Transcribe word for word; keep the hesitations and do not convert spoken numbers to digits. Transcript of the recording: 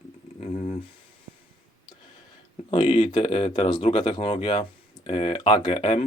Mm. No i te, teraz druga technologia, A G M.